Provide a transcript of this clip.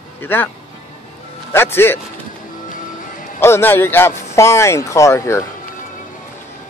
See that? That's it. Other than that, you have a fine car here.